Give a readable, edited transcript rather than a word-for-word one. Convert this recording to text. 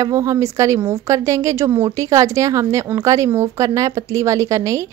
वो हम इसका रिमूव कर देंगे। जो मोटी गाजरें हमने उनका रिमूव करना है, पतली वाली का नहीं।